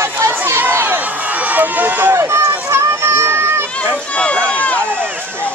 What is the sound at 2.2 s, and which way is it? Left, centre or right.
Run, right.